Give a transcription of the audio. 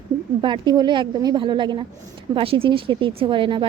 বাড়তি হলে একদমই ভালো লাগে না, বাসি জিনিস খেতে ইচ্ছে করে না।